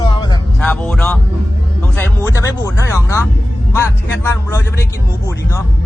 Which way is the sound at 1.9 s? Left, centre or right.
Centre.